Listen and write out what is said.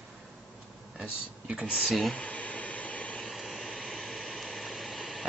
As you can see.